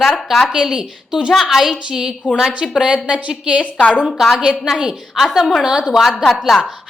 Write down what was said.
का केली, तुझ्या आईची खुनाची प्रयत्नाची केस काढून का घेत नाही, असं म्हणत वाद घातला.